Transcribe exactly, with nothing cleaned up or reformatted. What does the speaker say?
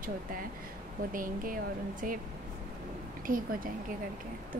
होता है वो देंगे और उनसे ठीक हो जाएंगे करके। तो।